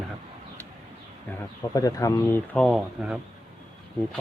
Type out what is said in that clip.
นะครับเขาก็จะทำมีท่อนะครับ มีท่อ